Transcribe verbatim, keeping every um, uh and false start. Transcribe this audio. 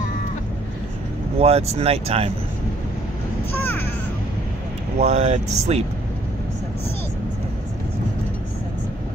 What's nighttime? Cat. What's sleep? Sheep.